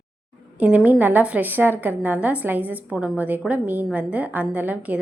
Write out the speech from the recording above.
இந்த மீன் நல்லா ஃப்ரெஷ்ஷாக இருக்கிறதுனால தான் ஸ்லைசஸ் போடும்போதே கூட மீன் வந்து அந்தளவுக்கு.